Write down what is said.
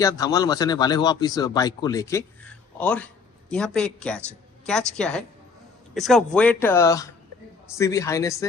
क्या धमाल मचाने वाले हो आप इस बाइक को लेके। और यहाँ पे एक कैच है, कैच क्या है, इसका wait CB highness से।